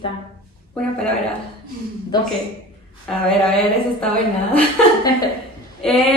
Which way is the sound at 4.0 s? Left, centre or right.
Centre.